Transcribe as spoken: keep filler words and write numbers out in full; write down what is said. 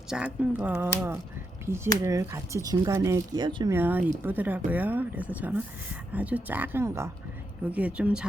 작은 거 비즈를 같이 중간에 끼워주면 이쁘더라고요. 그래서 저는 아주 작은 거 여기에 좀.